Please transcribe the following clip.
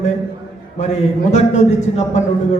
మరి మొదటి నుండి చిన్నప్పటి నుండి కూడా.